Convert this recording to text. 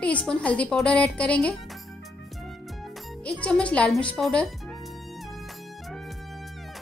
Teaspoon हल्दी powder add करेंगे, 1 चम्मच लाल मिर्च पाउडर।